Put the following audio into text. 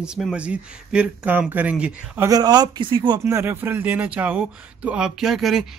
इसमें मज़ीद फिर काम करेंगे। अगर आप किसी को अपना रेफरल देना चाहो तो आप क्या करें,